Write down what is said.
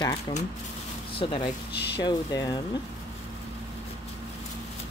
Stack them so that I can show them.